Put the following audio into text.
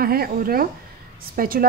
है और स्पैचुला।